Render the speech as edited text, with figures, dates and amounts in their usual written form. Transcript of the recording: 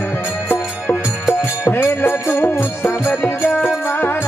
Hello दूं सांवरिया।